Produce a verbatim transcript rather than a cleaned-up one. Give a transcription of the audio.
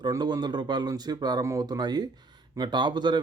రెండు వందల రూపాయల నుంచి ప్రారంభమవుతున్నాయి. ఇంకా టాప్ ధర.